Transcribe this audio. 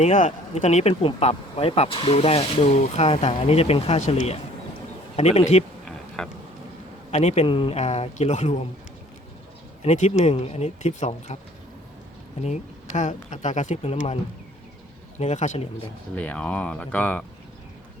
นี่ก็นี่ตอนนี้เป็นปุ่มปรับไว้ปรับดูได้ดูค่าต่างอันนี้จะเป็นค่าเฉลี่ย อันนี้เป็นทริป อ่าครับ อันนี้เป็นกิโลรวม อันนี้ทริปหนึ่งอันนี้ทริปสองครับ อันนี้ค่าอัตราการสิ้นเปลืองน้ำมัน อันนี้ก็ค่าเฉลี่ยเหมือนเดิม เฉลี่ยอ๋อแล้วก็